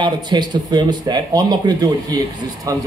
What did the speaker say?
How to test a thermostat. I'm not going to do it here because there's tons